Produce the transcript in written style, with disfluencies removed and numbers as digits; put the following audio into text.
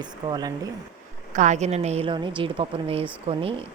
వేసుకోవాలండి. కాగిన నెయ్యిలోని జీడిపప్పును వేసుకొని.